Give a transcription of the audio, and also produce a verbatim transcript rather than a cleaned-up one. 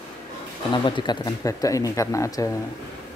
Kenapa dikatakan badak ini? Karena ada.